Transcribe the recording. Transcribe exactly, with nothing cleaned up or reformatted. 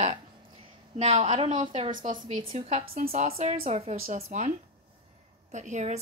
Now, I don't know if there were supposed to be two cups and saucers or if it was just one, but here is.